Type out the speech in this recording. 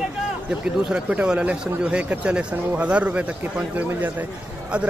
जबकि दूसरा क्वेटा वाला लहसुन जो है कच्चा लहसुन वो 1000 रुपये तक के 5 किलो मिल जाता है। अदरक।